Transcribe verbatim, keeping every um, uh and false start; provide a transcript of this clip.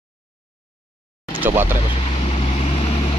Coba baterai bosku.